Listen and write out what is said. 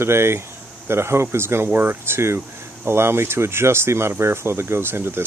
Today that I hope is going to work to allow me to adjust the amount of airflow that goes into this.